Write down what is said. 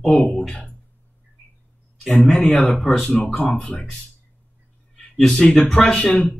old, and many other personal conflicts. You see, depression